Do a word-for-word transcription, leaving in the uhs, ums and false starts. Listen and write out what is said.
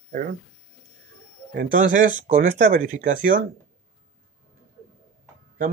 ¿Vieron? Entonces, con esta verificación,